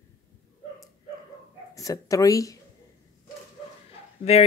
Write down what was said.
It's a 3. Very